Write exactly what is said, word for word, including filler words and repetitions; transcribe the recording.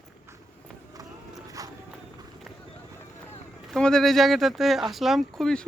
তোমাদের এই জায়গাটাতে আসলাম, খুবই।